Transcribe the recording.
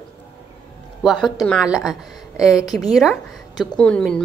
وهحط معلقه كبيرة تكون من.